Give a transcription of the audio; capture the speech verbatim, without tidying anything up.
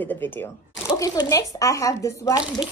With the video. Okay, so next I have this one. This